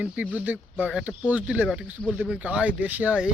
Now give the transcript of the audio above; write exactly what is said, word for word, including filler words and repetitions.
বিএনপির বিরুদ্ধে বা একটা পোস্ট দিলে বা একটা কিছু বলতে পারি, আয় দেশে আয়।